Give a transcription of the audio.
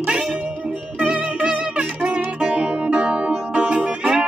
(no speech)